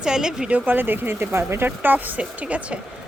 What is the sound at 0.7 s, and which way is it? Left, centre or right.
Speech, right.